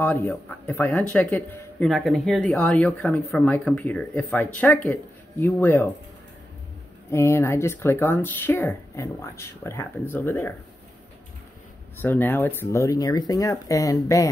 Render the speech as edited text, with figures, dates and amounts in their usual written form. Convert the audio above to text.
Audio. If I uncheck it, you're not going to hear the audio coming from my computer. If I check it, you will. And I just click on share and watch what happens over there. So now it's loading everything up and bam.